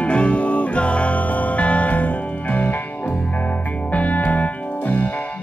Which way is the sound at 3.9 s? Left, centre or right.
Left.